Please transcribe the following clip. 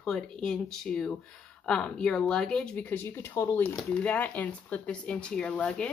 put into your luggage, because you could totally do that and put this into your luggage.